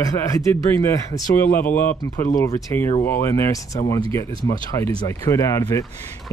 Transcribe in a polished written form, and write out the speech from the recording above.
I did bring the soil level up and put a little retainer wall in there since I wanted to get as much height as I could out of it.